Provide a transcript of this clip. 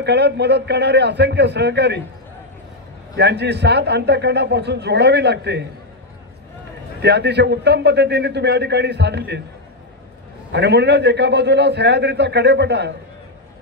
कळत मदत करणारे असंख्य सहकारी यांची साथ अंतःकरणापासून जोडावी लागते. ते अतिशय उत्तम पद्धतीने तुम्ही या ठिकाणी साधली. आणि म्हणूनच एका बाजूला सह्याद्रीचा कडेपठार.